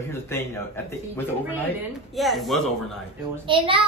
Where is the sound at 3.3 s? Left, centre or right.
Centre.